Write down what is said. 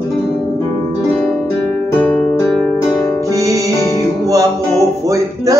Que o amor foi tão